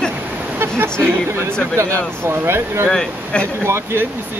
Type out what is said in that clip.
So you put somebody else. Before, right? You know, right. Like you walk in, you see